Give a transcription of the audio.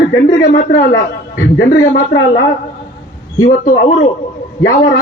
ಜನರಿಗೆ ಮಾತ್ರ ಅಲ್ಲ, ಇವತ್ತು ಅವರು ಯಾವ.